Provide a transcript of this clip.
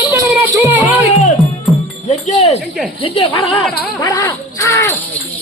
எங்கே? எங்கே? எங்கே? வாடா வாடா.